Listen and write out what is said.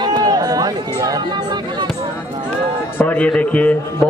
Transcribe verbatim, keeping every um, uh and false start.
और ये देखिए।